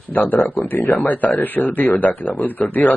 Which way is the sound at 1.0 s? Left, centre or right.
Left.